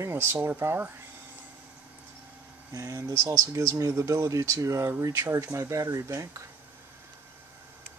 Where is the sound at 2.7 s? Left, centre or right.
Right.